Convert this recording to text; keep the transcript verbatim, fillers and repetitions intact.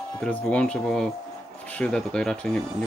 Teraz wyłączę, bo w trzy D tutaj raczej nie, nie.